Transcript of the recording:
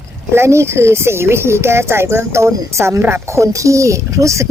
และนี่คือ 4 วิธีแก้ใจเบื้องต้นสำหรับคนที่รู้สึก